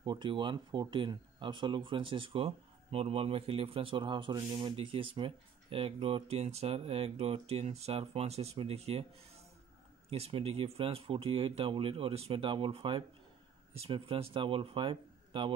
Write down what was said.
41 14। आप सब लोग फ्रेंड्स इसको नॉर्मल में खेलिए फ्रेंड्स। और हाउस और एंडिंग में देखिए इसमें 1 2 3 4 1 2 3 4 5। इसमें देखिए फ्रेंड्स 48 88 और इसमें 55, इसमें फ्रेंड्स 55।